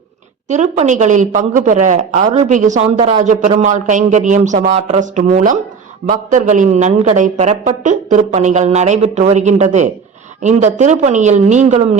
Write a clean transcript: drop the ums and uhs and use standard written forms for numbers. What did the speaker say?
திருப்பணிகளில் பங்கு பெற அருள்மிகு சௌந்தரராஜ பெருமாள் கைங்கரியம் சபா ட்ரஸ்ட் மூலம் பக்தர்களின் நன்கொடை பெறப்பட்டு திருப்பணிகள் நடைபெற்று வருகின்றது. இந்த திருப்பணியில் நீங்களும்.